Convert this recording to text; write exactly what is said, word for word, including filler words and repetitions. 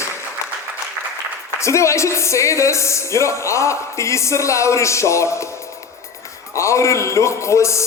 Sudev, I should say this, you know, ആ ടീസറിൽ ആ ഒരു ഷോട്ട്, ആ ഒരു ലുക്ക് വാസ്.